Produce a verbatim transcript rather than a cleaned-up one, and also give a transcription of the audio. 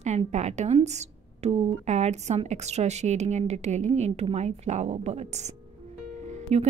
and patterns to add some extra shading and detailing into my flower buds. You can